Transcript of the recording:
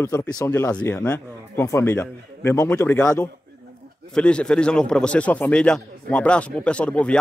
Outra opção de lazer, né? Com a família. Meu irmão, muito obrigado. Feliz ano novo para você, sua família. Um abraço para o pessoal do Boa.